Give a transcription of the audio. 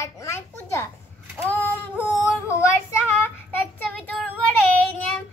My puja. Om Bhur Bhuvar Saha Tatsavitur Varenyam.